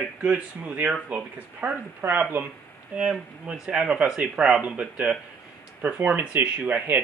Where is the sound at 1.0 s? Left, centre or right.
Right.